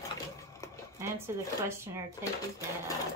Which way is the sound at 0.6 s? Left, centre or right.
Centre.